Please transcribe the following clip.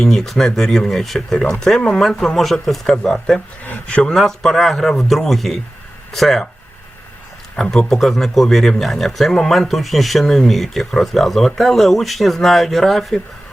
Х не дорівнює 4. В цей момент ви можете сказати, що в нас параграф 2 – це показникові рівняння. В цей момент учні ще не вміють їх розв'язувати, але учні знають графік.